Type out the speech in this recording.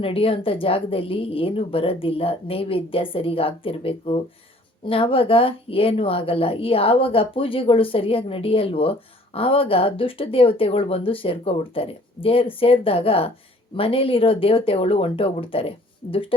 ನಡೆಯುವಂಥ ಜಾಗದಲ್ಲಿ ಏನೂ ಬರೋದಿಲ್ಲ. ನೈವೇದ್ಯ ಸರಿಗೆ ಆಗ್ತಿರಬೇಕು, ಆವಾಗ ಏನೂ ಆಗಲ್ಲ. ಯಾವಾಗ ಪೂಜೆಗಳು ಸರಿಯಾಗಿ ನಡೆಯಲ್ವೋ ಆವಾಗ ದುಷ್ಟ ದೇವತೆಗಳು ಬಂದು ಸೇರ್ಕೊಬಿಡ್ತಾರೆ. ಸೇರಿದಾಗ ಮನೇಲಿರೋ ದೇವತೆಗಳು ಹೊಂಟೋಗ್ಬಿಡ್ತಾರೆ. ದುಷ್ಟ.